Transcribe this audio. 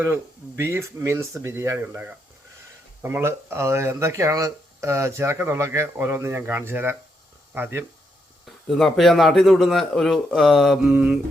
ഒരു beef mince biryani ഉണ്ടാക്കാം. നമ്മൾ എന്തൊക്കെയാണ് ചേർക്കുന്നുള്ളതൊക്കെ ഓരോന്ന് ഞാൻ കാണിച്ചു തരാം. ആദ്യം ഇത് അപ്പോൾ ഞാൻ നാട്ടിൽ നിന്ന് വിടുന്ന ഒരു